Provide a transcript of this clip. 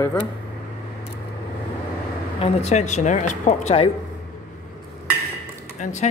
Over, and the tensioner has popped out and